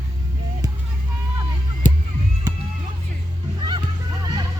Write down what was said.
네.